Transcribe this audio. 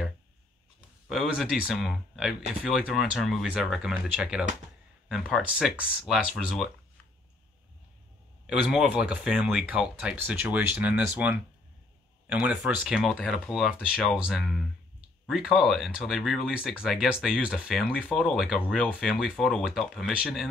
But it was a decent one. If you like the Wrong Turn movies, I recommend to check it out. And part 6, Last Resort. It was more of like a family cult type situation in this one. And when it first came out, they had to pull it off the shelves and recall it until they re-released it, because I guess they used a family photo, like a real family photo without permission in